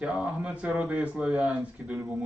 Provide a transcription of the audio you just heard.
Тягнуться роди слов'янські до.